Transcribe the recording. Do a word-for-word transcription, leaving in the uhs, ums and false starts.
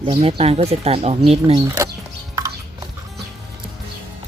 เดี๋ยวแม่ปางก็จะตัดออกนิดนึง